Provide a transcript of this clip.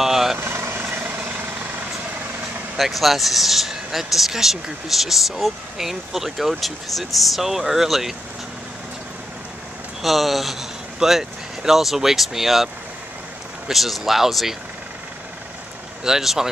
That discussion group is just so painful to go to because it's so early. But it also wakes me up, which is lousy. Because I just want to